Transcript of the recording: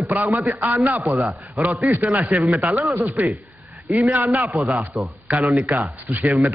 Πράγματι ανάποδα. Ρωτήστε ένα heavy metal να σας πει. Είναι ανάποδα αυτό, κανονικά, στους heavy metal.